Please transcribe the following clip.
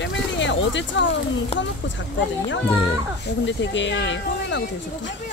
패밀리에 어제 처음 켜놓고 잤거든요. 네. 근데 되게 훈훈하고 되게 좋더라고요.